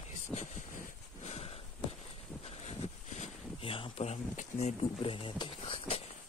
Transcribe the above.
यहाँ पर हम कितने डूब रहे हैं।